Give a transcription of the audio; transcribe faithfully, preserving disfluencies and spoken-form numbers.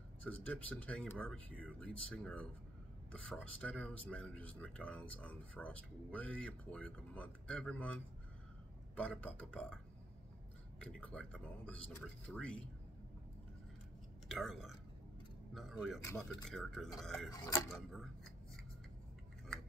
It says Dips and Tangy Barbecue, lead singer of the Frostettos, manages the McDonald's on the Frost Way, employee of the month every month. Ba-da-ba-ba-ba. Can you collect them all? This is number three. Darla. Not really a Muppet character that I remember. Uh,